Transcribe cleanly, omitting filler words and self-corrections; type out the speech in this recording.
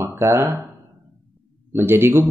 Maka menjadi gugur.